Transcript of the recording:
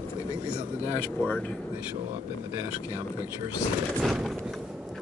Leaving these on the dashboard, they show up in the dash cam pictures.